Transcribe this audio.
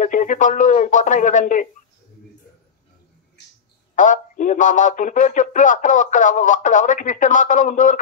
చేసే పనులు అయిపోతున్నాయి కదండి. మా తుని పేరు చెప్తూ అసలు ఒక్కరు ఎవరికి క్రిస్టియన్ మతంలో ఉండేవారు.